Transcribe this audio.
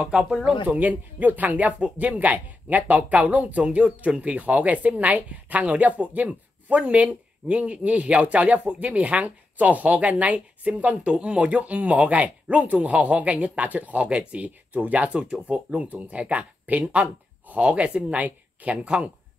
禱告分攏總人有聽這福音个，𠊎禱告攏總有準備好个心來，聽到這福音，分明，你曉照這福音去行，做好个泥，心肝肚毋好有毋好个，攏總好好个，你打出好个子。主耶穌祝福攏總大家平安，好个心來，健康，